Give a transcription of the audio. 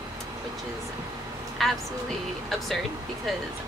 Which is absolutely absurd because